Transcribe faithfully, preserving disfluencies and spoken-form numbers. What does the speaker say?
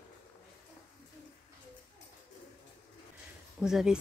Vous avez